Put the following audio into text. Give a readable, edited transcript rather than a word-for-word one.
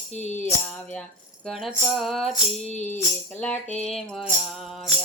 આવ્યા ગણપતિ, એકલા કેમ આવ્યા?